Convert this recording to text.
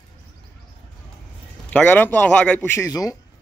Já garanto uma vaga aí pro X1.